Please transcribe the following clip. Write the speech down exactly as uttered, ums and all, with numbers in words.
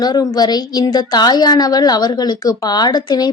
உணரும் வரை இந்த தாயானவள் அவர்களுக்கு பாடத்தினை.